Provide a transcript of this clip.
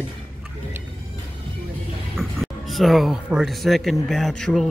So for the second batch, we'll